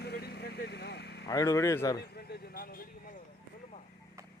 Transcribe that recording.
500 அடி சார்.